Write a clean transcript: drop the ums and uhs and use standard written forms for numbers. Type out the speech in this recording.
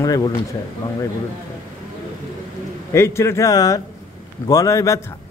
বাংলায় বলুন স্যার, বাংলায় বলুন স্যার। এই ছেলেটার গলায় ব্যথা।